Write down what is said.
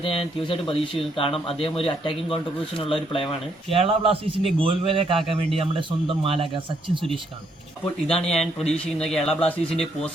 ഞാൻ തീർച്ചയായിട്ടും പ്രതീക്ഷിക്കുന്നു. കാരണം അദ്ദേഹം ഒരു അറ്റാക്കിംഗ് കോൺട്രിബ്യൂഷൻ ഉള്ള ഒരു പ്ലെയറാണ്. കേരള ബ്ലാസ്റ്റേഴ്സിന്റെ ഗോൾ വേല കാക്കാൻ വേണ്ടി നമ്മുടെ സ്വന്തം മാലാഖ സച്ചിൻ സുരേഷ് കാണും. അപ്പോൾ ഇതാണ് ഞാൻ പ്രതീക്ഷിക്കുന്നത് കേരള ബ്ലാസ്റ്റേഴ്സിന്റെ പോസ്റ്റ്.